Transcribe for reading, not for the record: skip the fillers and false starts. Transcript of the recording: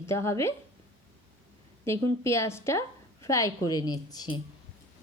হবে। দেখুন, পেঁয়াজটা ফ্রাই করে নিচ্ছি।